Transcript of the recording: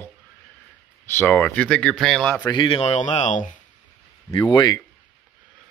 So if you think you're paying a lot for heating oil now, you wait.